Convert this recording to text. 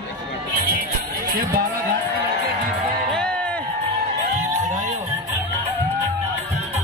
ये बालाघाट के लड़के जीत गए। बधाई हो।